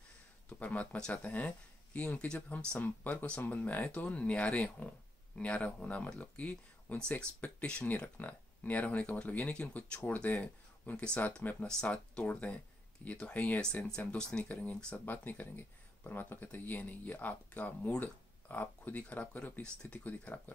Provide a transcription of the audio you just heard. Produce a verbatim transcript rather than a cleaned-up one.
तो परमात्मा चाहते हैं कि उनके जब हम संपर्क और संबंध में आए तो न्यारे हों। न्यारा होना मतलब कि उनसे एक्सपेक्टेशन नहीं रखना है। न्यारा होने का मतलब ये नहीं कि उनको छोड़ दें, उनके साथ में अपना साथ तोड़ दें कि ये तो है ही ऐसे, इनसे हम दोस्ती नहीं करेंगे, इनके साथ बात नहीं करेंगे। परमात्मा कहता है ये नहीं, ये आपका मूड आप खुद ही खराब कर रहे हो, अपनी स्थिति खुद ही खराब कर रहे हो।